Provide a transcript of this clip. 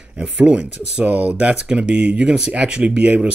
and Fluent. So that's going to be, you're going to actually be able to